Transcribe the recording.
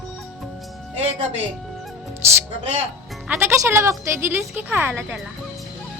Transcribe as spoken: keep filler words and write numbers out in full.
ए गबे गबऱ्या. आता कशाला बघतोय? दिलीस की खायला त्याला.